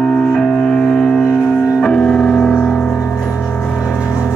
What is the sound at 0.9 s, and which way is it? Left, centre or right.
Music, centre.